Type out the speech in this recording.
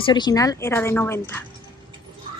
Original era de 90.